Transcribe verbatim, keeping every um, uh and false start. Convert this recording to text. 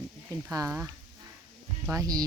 เป็นผา ผาหิน.